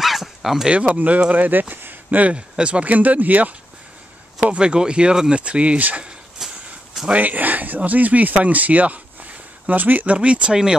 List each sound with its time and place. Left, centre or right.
0.0 s bow-wow: centre
0.7 s speech: right
4.4 s speech: centre
6.0 s a sound: centre
7.1 s speech: right; by 10.8 s centre